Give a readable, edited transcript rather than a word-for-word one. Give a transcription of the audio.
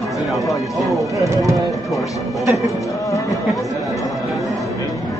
So, you know, I'll probably get of course.